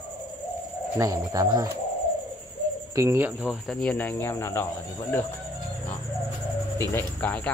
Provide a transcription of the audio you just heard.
Nẻ 182. Kinh nghiệm thôi, tất nhiên là anh em nào đỏ thì vẫn được. Đó. Tỷ lệ cái cao.